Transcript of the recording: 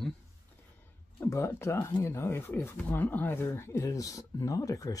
But, you know, if one either is not a Christian,